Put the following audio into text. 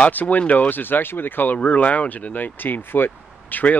Lots of windows. It's actually what they call a rear lounge in a 19-foot trailer.